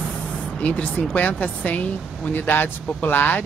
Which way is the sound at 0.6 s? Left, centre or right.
Left.